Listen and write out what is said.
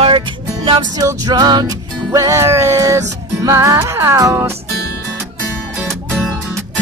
And I'm still drunk. Where is my house?